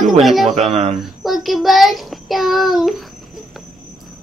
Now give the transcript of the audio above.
Itu banyak makanan. Pakai batang.